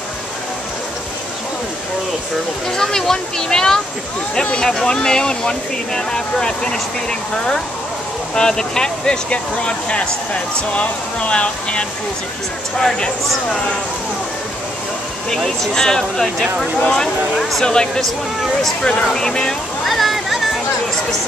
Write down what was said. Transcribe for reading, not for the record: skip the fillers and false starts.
Poor little turtle. There's only one female? Yep, we have one male and one female. After I finish feeding her, the catfish get broadcast fed, so I'll throw out handfuls of food. Targets. They each have a different one. So like this one here is for the female. To a specific